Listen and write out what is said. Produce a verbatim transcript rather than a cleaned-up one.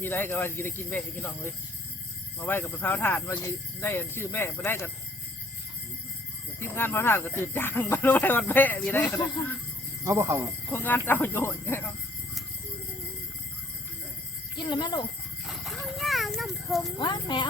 มีได้ก็ว่าสิได้กินแบะพี่น้องเลย มาไว้กับไปเผาถ่านว่าสิได้อันชื่อแม่ไปได้กับ ทีมงานเผาถ่านก็ตื่นจางมารู้ได้วันแม่มีได้กัน เอาบ่เข้า คนงานเจ้าโยน กินเลยแม่ลูก ว่าแม่